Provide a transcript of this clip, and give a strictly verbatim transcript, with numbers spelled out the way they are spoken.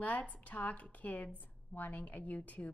Let's talk kids wanting a YouTube.